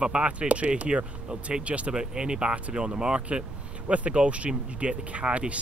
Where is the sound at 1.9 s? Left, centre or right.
Right.